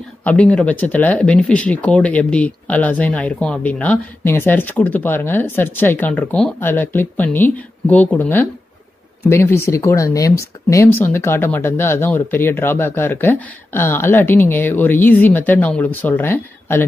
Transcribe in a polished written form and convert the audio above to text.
அப்படிங்கிற பட்சத்தில் பெனிஃபிஷரி கோடு எப்படி அதில் அசைன் ஆயிருக்கும் அப்படின்னா, நீங்கள் சர்ச் கொடுத்து பாருங்கள். சர்ச் ஐக்கான் இருக்கும், அதில் கிளிக் பண்ணி கோ கொடுங்க. பெனிஃபிஷரி கோட் அந்த நேம்ஸ் வந்து காட்ட மாட்டேங்குது. அதுதான் ஒரு பெரிய ட்ராபேக்காக இருக்குது. அல்லாட்டி நீங்கள் ஒரு ஈஸி மெத்தட் நான் உங்களுக்கு சொல்கிறேன். அதில்.